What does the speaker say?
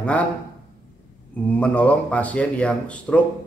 Jangan menolong pasien yang stroke.